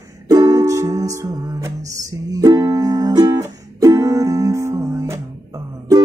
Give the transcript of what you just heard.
I just wanna see how beautiful you are.